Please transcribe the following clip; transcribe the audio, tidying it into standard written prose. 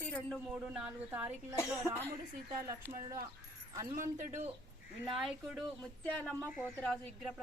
2, 3, 4 తారీఖులలో రాముడు, సీత, లక్ష్మణుడు, హనుమంతుడు, వినాయకుడు, ముత్యాలమ్మ, పోతురాజు విగ్రహ.